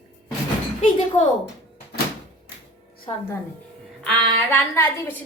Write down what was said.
এই দেখো, সাবধানে। আর রান্না আজকে বেশি।